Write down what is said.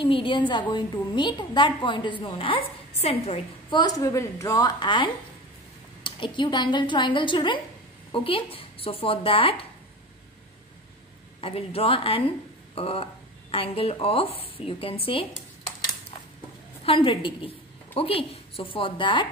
Medians are going to meet, that point is known as centroid. First we will draw an acute angle triangle, children. Okay, so for that I will draw an angle of, you can say, 100 degree. Okay, so for that